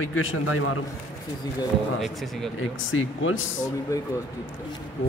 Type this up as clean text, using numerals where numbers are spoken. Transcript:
Equation എന്തായി മാറും? X is equal X equals OB by cos theta.